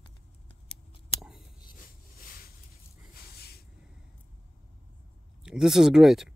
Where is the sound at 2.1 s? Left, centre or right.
Left.